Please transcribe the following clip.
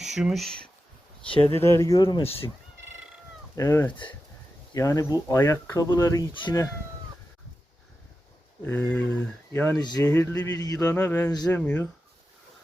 Üşümüş. Kediler görmesin. Evet. Yani bu ayakkabıların içine yani zehirli bir yılana benzemiyor.